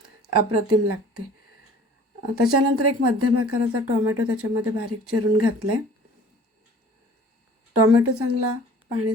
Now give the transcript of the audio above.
अप्रतिम लागते. त्याच्यानंतर एक मध्यम आकाराचा टोमॅटो त्याच्यामध्ये बारीक चिरून घातला आहे. टोमॅटो चांगला पाणी.